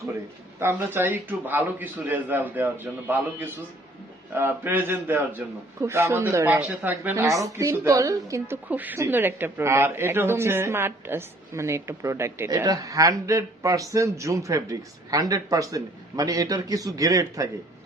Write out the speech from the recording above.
করে। তা আমরা চাই একটু ভালো কিছু রেজাল্ট দেওয়ার জন্য, ভালো কিছু প্রেজেন্ট দেওয়ার জন্য। খুব তা আমাদের সুন্দর। পাশে থাকবেন, মানে আরো কিছু দেওয়ার জন্য। সিম্পল কিন্তু খুব সুন্দর একটা প্রোডাক্ট, আর এটা একদম স্মার্ট মানে একটা প্রোডাক্ট এটা। এটা 100% জুম ফেব্রিক্স, 100%, মানে এটার কিছু গ্রেড থাকে।